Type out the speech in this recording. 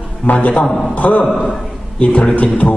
มันจะต้องเพิ่ม interleukin 2.